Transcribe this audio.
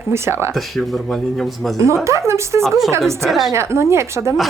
Musiała. Da się ją normalnie nią zmazywać? No tak, no przecież to jest gumka do A przodem też? ścierania. No nie, przodem nie.